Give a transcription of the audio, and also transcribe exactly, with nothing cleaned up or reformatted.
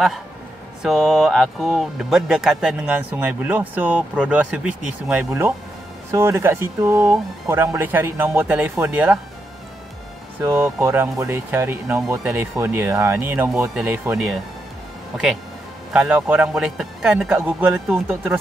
Lah. So aku berdekatan dengan Sungai Buloh. So Perodua Service di Sungai Buloh. So dekat situ korang boleh cari nombor telefon dia lah. So korang boleh cari nombor telefon dia. Ha, ni nombor telefon dia. Okey. Kalau korang boleh tekan dekat Google tu untuk terus.